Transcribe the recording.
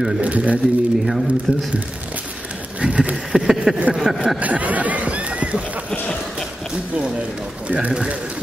Ed, do you need any help with this? Yeah.